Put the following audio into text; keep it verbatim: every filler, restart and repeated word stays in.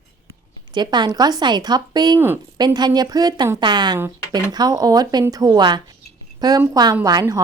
เจ๊ปานก็ใส่ท็อปปิ้ง เป็นธัญพืชต่างๆ เป็นข้าวโอ๊ต เป็นถั่ว เพิ่มความหวานหอม